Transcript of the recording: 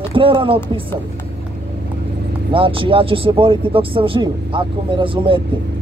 Prerano otpisali. Znači, ja ću se boriti dok sam živ, ako me razumete.